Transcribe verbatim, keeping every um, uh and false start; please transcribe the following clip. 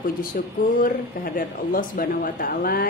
Puji syukur kehadirat Allah Subhanahu wa Ta'ala.